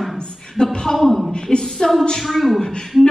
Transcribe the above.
The poem is so true.